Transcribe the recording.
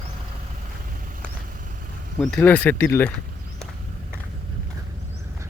เหมือนเทรลเลอร์เสร็จติดเลย